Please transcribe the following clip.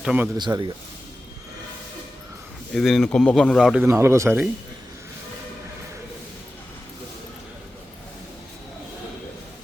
మొట్టమొదటిసారిగా ఇది నేను కుంభకోణం రావటం ఇది నాలుగోసారి.